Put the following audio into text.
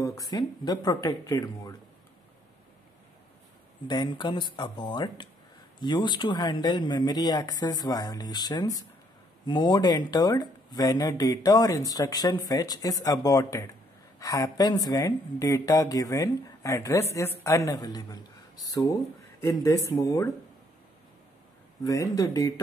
Works in the protected mode. Then comes abort, used to handle memory access violations. Mode entered when a data or instruction fetch is aborted. Happens when data given address is unavailable. So in this mode, when the data